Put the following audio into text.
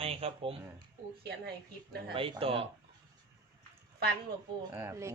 ครับผม ปูเขียนให้ผิดนะคะ ไปต่อ ฟันบ่ปู เออ